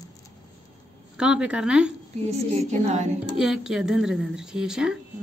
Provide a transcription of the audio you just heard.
कहाँ पे करना है? पीस के किनारे। ये क्या दंद्र दंद्र, ठीक है।